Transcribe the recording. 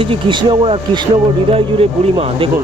কৃষ্ণনগর, আর কৃষ্ণনগর হৃদয় জুড়ে বুড়িমা। দেখুন।